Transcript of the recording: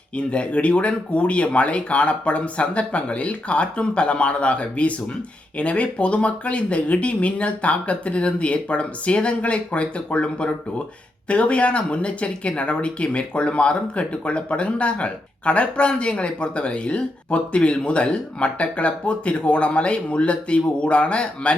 இந்த இடியுடன் கூடிய மழை காணப்படும் சந்தர்ப்பங்களில் காற்றும் பலமானதாக வீசும். எனவே பொதுமக்கள் இந்த இடி மின்னல் தாக்கத்திலிருந்து ஏற்படும் சேதங்களை குறைத்துக் கொள்ளும் பொருட்டு தேவையான முன்னெச்சரிக்கை நடவடிக்கை மேற்கொள்ளுமாறும் கேட்டுக்கொள்ளப்படுகின்றார்கள். கடற்பிராந்தியங்களை பொறுத்தவரையில் பொத்துவில் முதல் மட்டக்களப்பு, திருகோணமலை, முல்லைத்தீவு ஊடான